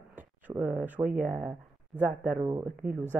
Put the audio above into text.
شوية زعتر واكليل.